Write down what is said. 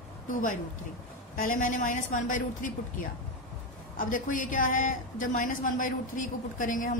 2 by root 3। पहले मैंने -1 by root 3 put किया। अब देखो ये क्या है, जब -1 by root 3 को पुट करेंगे हम।